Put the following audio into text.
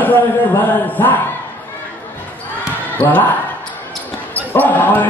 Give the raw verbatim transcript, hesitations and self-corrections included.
Mister Balanza. Wala. Oh,